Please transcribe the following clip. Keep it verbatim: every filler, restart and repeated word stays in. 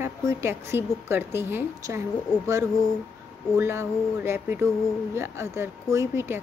आप कोई taxi book करते हैं, चाहे वो उबर हो, ओला हो, रैपिडो हो या अदर कोई भी।